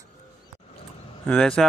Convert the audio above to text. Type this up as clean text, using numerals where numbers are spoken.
वैसे।